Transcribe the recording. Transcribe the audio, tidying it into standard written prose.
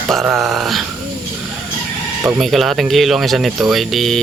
Para pag may kalahating kilo ang isa nito ay di.